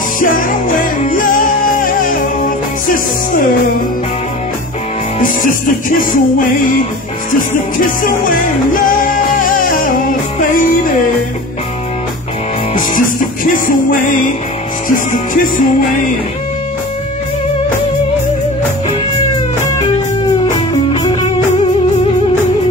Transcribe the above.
Shine away, love, sister. It's just a kiss away. It's just a kiss away, love, baby. It's just a kiss away. It's just a kiss away.